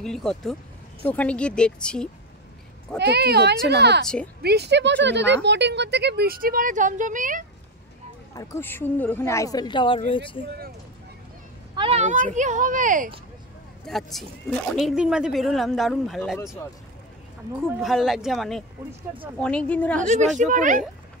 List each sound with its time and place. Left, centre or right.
0.0 s speech: centre
3.0 s speech: right
8.4 s a woman's voice: centre
11.7 s speech: centre
13.8 s speech: centre
17.7 s speech: centre
20.0 s speech: right